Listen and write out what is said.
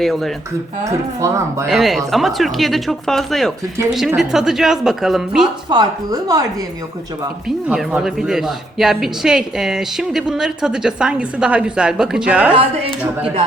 Oreo'ların. 40, 40 falan bayağı fazla. Evet ama Türkiye'de çok fazla yok. Şimdi Türkiye'de bir tane. tadacağız bakalım. Bir Tat farklılığı var diye mi yok acaba? Bilmiyorum, Tat farklılığı olabilir. var. Ya bir şey şimdi bunları tadacağız. Hangisi daha güzel bakacağız. Bunlar herhalde en çok giden.